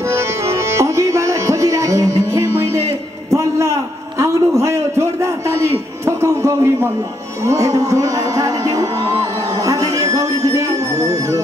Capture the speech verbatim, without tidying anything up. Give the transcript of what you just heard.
अघिबाट खोजिराखे देखेँ मैले बल्ल आउनुभयो, जोरदार ताली ठोकौँ गौरी मल्ल। एकदम जोरदार ताली दिउँ आदरणीय गौरी दिदी।